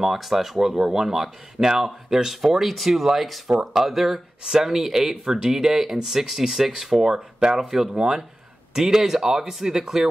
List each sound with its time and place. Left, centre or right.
0.0 s speech: centre